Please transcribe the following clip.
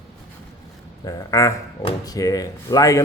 นะอ่ะโอเค ไล่กัน